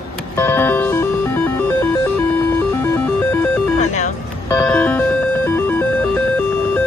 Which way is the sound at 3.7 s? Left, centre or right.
Left.